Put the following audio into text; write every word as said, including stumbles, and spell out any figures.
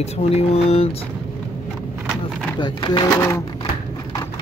twenty-ones. Nothing back there.